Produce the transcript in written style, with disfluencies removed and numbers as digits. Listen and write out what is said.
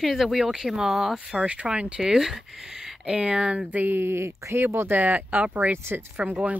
The wheel came off, or I was trying to, and the cable that operates it from going